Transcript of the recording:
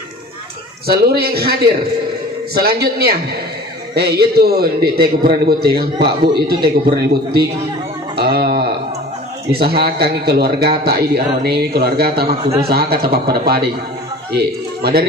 Seluruh yang hadir. Selanjutnya, itu di teku purani botting, Pak, Bu, itu teku purani botting. Usahakan keluargata idi aronewi, keluargata makkunrai usahakan tapappada-padai. Maderri.